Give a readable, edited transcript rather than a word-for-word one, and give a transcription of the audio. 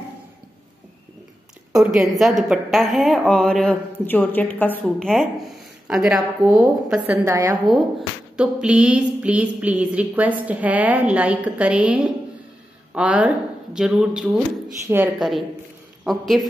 Organza दुपट्टा है और georgette का सूट है। अगर आपको पसंद आया हो तो please please please request है, लाइक करें और ज़रूर ज़रूर शेयर करें। ओके।